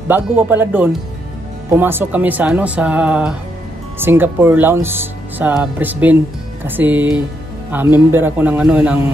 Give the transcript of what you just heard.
Bago pa pala doon, pumasok kami sa Singapore Lounge sa Brisbane kasi member ako ng.